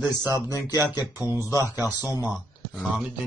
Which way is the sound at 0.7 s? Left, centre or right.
Right.